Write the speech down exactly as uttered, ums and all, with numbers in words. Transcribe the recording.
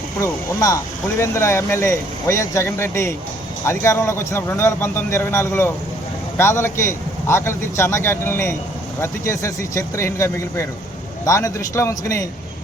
ఇప్పుడు ఉన్న Pulivendula MLA YS Jagan Reddy అధికారంలోకి వచ్చినప్పుడు రెండు వేల పంతొమ్మిది ఇరవై నాలుగులో పేదలకి ఆకలి తీర్చే అన్న క్యాంటీన్లని రద్దు చేసేసి చరిత్రహీనంగా మిగిలిపోయారు. దాన్ని దృష్టిలో ఉంచుకుని.